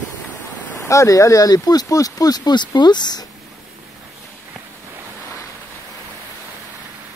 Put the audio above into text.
Allez, allez, allez, pousse, pousse, pousse, pousse, pousse.